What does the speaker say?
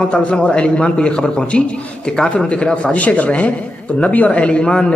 वसल्लम और अहले ईमान को यह खबर पहुंची कि काफिर उनके खिलाफ साजिशें कर रहे हैं, तो नबी और अहले ईमान ने।